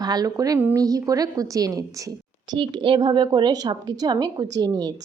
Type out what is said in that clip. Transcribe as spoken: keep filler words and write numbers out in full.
ভালো করে মিহি করে কুচিয়ে নিচ্ছি। ঠিক এভাবে করে সব কিছু আমি কুচিয়ে নিয়েছি।